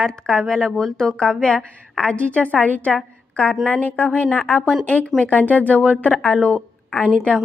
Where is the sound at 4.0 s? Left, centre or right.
Left.